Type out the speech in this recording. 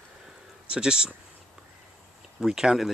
So just recounting the